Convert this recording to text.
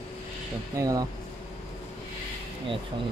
行，那个呢？也重新。